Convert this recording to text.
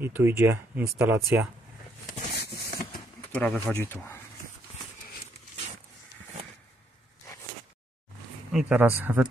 I tu idzie instalacja, która wychodzi tu. I teraz